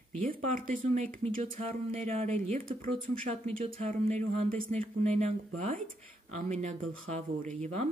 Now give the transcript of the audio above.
Եւ պարտեզում եք միջոցառումներ արել, եւ դպրոցում շատ միջոցառումներ ու հանդեսներ կունենանք, բայց ամենագլխավորը եւ։